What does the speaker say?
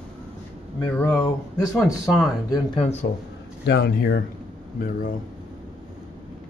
Miro. This one's signed in pencil down here, Miro.